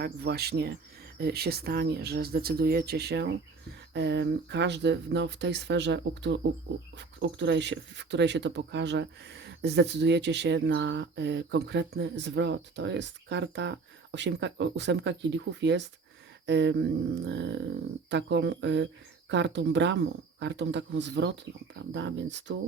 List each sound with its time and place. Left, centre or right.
0.0 s speech: right